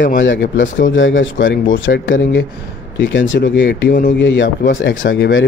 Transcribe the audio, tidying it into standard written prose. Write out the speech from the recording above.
वहाँ जाके प्लस का हो जाएगा, squaring both side करेंगे तो ये कैंसिल हो गया, 81 हो गया, ये आपके पास एक्स आ गया। वेरी।